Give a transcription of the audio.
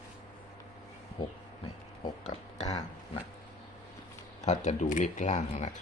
6นี่6กับ9นะ ถ้าจะดูเลขล่างนะ